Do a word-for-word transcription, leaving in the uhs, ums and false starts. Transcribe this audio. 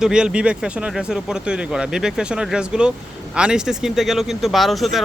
Real বিবেক ফ্যাশনের ড্রেসের উপরে তৈরি করা। বিবেক ফ্যাশনের ড্রেসগুলো আনস্টিচ কিনতে গেলেও কিন্তু বারোশো তেরো।